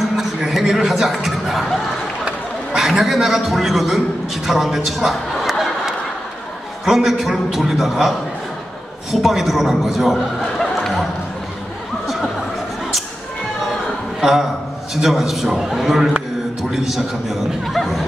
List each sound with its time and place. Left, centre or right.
0.4 s a man's voice: centre
4.5 s a sound: centre
6.8 s a man's voice: centre
9.1 s a man's voice: centre
15.0 s a man's voice: centre